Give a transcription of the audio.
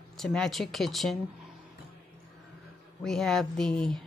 To match your kitchen, we have the